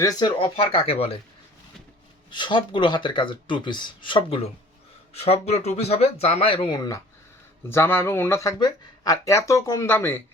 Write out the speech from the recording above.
ড্রেসের অফার কাকে বলে? সবগুলো হাতের কাজের টু পিস, সবগুলো টু পিস হবে, জামা এবং ওড়না, জামা এবং ওড়না থাকবে। আর এত কম দামে।